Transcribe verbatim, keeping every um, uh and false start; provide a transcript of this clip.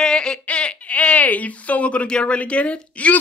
Hey, hey, hey, you thought we were gonna get relegated? You